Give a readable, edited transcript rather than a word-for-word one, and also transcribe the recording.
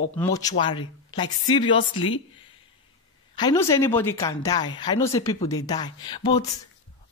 Mortuary. Like, seriously? I know say anybody can die. I know say people dey die, but.